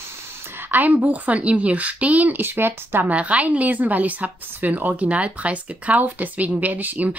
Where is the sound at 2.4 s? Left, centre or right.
Right.